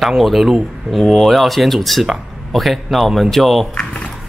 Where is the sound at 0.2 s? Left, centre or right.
Centre.